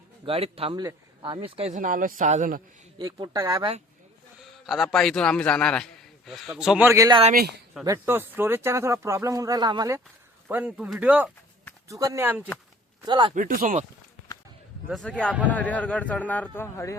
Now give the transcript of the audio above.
गाडीत थांबले. आम्हीच काही जण आलो, सहा जण. एक पोट्टा गायब आहे. आता पा, इथून आम्ही जाणार आहे. समोर गेल्यावर आम्ही भेटतो. स्टोरेजचा ना थोडा प्रॉब्लेम होऊन राहिला आम्हाला, पण तू व्हिडिओ चुकत नाही आमची. चला, भेटू समोर. जसं की आपण हरिहरगड चढणार तो हरिहर.